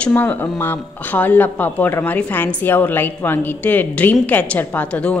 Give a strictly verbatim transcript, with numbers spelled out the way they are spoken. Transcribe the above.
சும்மா ஹாலில் பா போடுற மாதிரி ஃபேன்சியாக ஒரு லைட் வாங்கிட்டு ட்ரீம் கேச்சர் பார்த்ததும்.